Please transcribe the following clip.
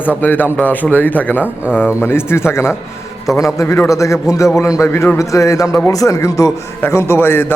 আপনার এই দামটা আসলে এই থাকে না, মানে স্থির থাকে না। তখন আপনি ভিডিওটা দেখে ফোন দিয়ে বললেন, ভাই ভিডিওর ভিতরে এই দামটা বলছেন, কিন্তু এখন তো ভাই।